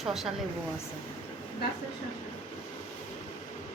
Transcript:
শশা লেবু আছে। গাছের শসা।